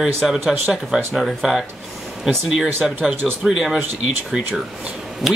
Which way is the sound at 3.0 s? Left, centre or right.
Right.